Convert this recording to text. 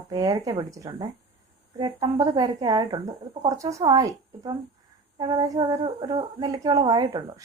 പേരയ്ക്ക പിടിച്ചിട്ടുണ്ട്. ഒരു 8-9 പേരയ്ക്ക ആയിട്ടുണ്ട്. ഇതിപ്പോൾ കുറച്ച് ദിവസമായി. ഇപ്പം ഏകദേശം അതൊരു നെല്ലിക്കയോളം ആയിട്ടുണ്ട്.